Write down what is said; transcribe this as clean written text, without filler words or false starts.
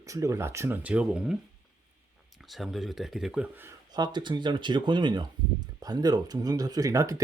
출력을 낮추는 제어봉 사용되겠다 이렇게 됐고요. 화학적 성질은 지르코늄은요, 반대로 중성자 흡수율이 낮기